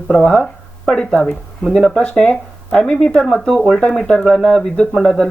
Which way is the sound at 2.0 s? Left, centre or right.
Left.